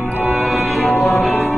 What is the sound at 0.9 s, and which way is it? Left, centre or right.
Music, left.